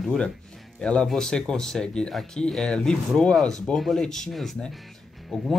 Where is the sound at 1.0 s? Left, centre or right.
Centre.